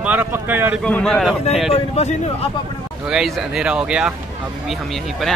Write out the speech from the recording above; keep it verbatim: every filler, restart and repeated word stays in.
हमारा पक्का यारी पवन यादव। नहीं कोई नहीं, बस इन आप अपने। तो गाइस अंधेरा हो गया, अभी भी हम यहीं पर हैं।